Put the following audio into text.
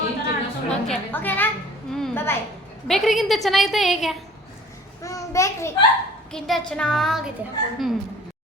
Okay. ಓಕೆನಾ? ಹ್ಞೂ. ಬಾಯ್. ಬೇಕ್ರಿಗಿಂತ ಚೆನ್ನಾಗೈತೆ ಹೇಗೆ? ಬೇಕ್ರಿ ಗಿಂತ ಚೆನ್ನಾಗಿದೆ. ಹ್ಞೂ.